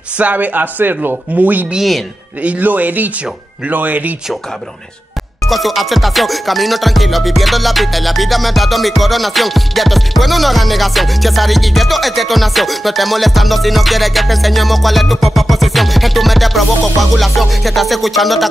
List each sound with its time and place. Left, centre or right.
0.2 s speech: right
1.8 s music: centre
2.4 s speech: right
5.5 s music: centre